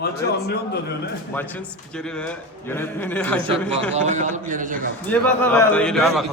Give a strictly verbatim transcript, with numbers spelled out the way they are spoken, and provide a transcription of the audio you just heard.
Maçı anlıyorum da diyor ne? Maçın spikeri ve yönetmeni, hakemi. Baklavayı alıp gelecek artık. Niye baklava Haftaya geliyor abi.